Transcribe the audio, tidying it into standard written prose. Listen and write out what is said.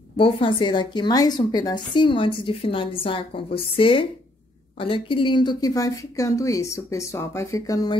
Vou fazer aqui mais um pedacinho antes de finalizar com você. Olha que lindo que vai ficando isso, pessoal. Vai ficando um